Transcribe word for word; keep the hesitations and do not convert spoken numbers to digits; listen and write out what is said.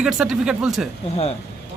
Certificate বলছে। হ্যাঁ।